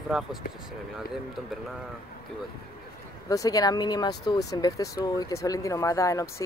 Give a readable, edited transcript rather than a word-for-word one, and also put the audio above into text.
Βράχος πίσω στην άμυνα, δεν τον περνά τίποτα. Δώσε και ένα μήνυμα στους συμπαίχτες σου και σε όλη την ομάδα εν όψει.